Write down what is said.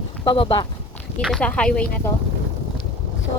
Pababa dito sa highway na to. So,